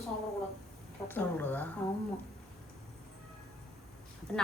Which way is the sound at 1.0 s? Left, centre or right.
Centre.